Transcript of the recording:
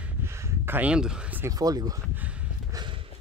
Caindo, sem fôlego.